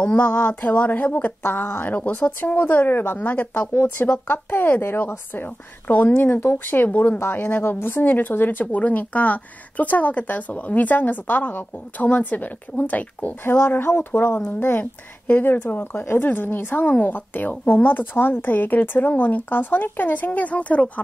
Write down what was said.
엄마가 대화를 해보겠다 이러고서 친구들을 만나겠다고 집 앞 카페에 내려갔어요. 그리고 언니는 또 혹시 모른다, 얘네가 무슨 일을 저지를지 모르니까 쫓아가겠다 해서 막 위장해서 따라가고 저만 집에 이렇게 혼자 있고 대화를 하고 돌아왔는데 얘기를 들어보니까 애들 눈이 이상한 것 같대요. 뭐 엄마도 저한테 얘기를 들은 거니까 선입견이 생긴 상태로.